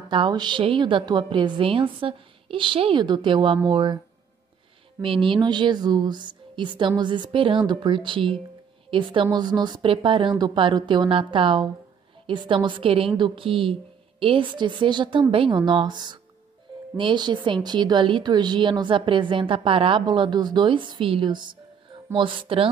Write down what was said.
Natal cheio da tua presença e cheio do teu amor. Menino Jesus, estamos esperando por ti. Estamos nos preparando para o teu Natal. Estamos querendo que este seja também o nosso. Neste sentido, a liturgia nos apresenta a parábola dos dois filhos, mostrando